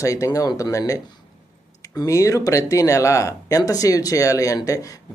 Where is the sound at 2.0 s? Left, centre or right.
Left.